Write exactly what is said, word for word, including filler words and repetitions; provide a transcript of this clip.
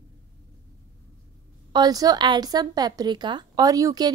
Also add some paprika, or you can